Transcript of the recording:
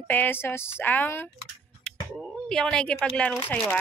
Pesos ang... Oh, hindi ako nakikipaglaro sa'yo ah.